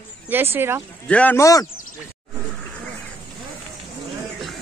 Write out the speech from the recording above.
Jai Sriram. Jai Hanuman.